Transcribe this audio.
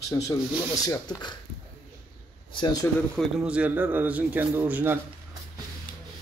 Sensör uygulaması yaptık. Sensörleri koyduğumuz yerler aracın kendi orijinal.